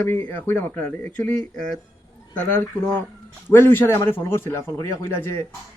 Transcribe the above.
আমি কইলাম আপনার অ্যাকচুয়ালি তারার কোনো ওয়েল উইশারে আমার ফোন করছিল, ফোন করিয়া কইলা যে।